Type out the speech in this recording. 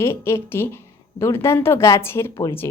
একটি দুর্দান্ত গাছের পরিচয়।